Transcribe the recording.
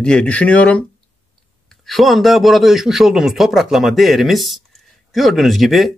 Diye düşünüyorum. Şu anda burada ölçmüş olduğumuz topraklama değerimiz gördüğünüz gibi.